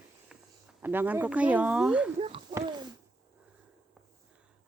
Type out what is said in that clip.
Abangan ko kayo.